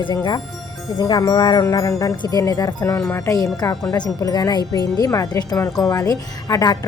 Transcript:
నిజంగా అమ్మవారు ఉన్నారనడానికి ఇదే నిదర్శనం అనమాట. ఏమి కాకుండా సింపుల్గానే అయిపోయింది, మా అదృష్టం అనుకోవాలి. ఆ డాక్టర్.